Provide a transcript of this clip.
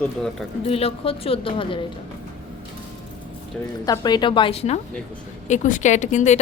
14,000 টাকা। 2,14,000 এটা। তারপর এটা 22 না? 21। 21 ক্যারেট কিন্তু এটা।